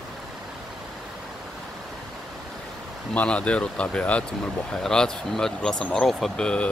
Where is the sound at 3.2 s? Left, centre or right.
Centre.